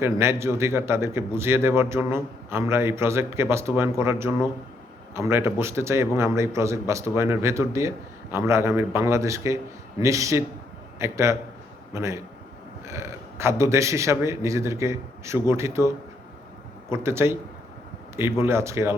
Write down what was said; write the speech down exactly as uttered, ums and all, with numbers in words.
ন্যায্য অধিকার তাদেরকে বুঝিয়ে দেওয়ার জন্য আমরা এই প্রজেক্টকে বাস্তবায়ন করার জন্য আমরা এটা বসতে চাই এবং আমরা এই প্রজেক্ট বাস্তবায়নের ভেতর দিয়ে আমরা আগামীর বাংলাদেশকে নিশ্চিত একটা মানে খাদ্য দেশ হিসাবে নিজেদেরকে সুগঠিত করতে চাই। এই বলে আজকের।